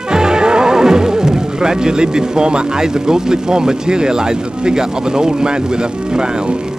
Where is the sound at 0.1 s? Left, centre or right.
Right.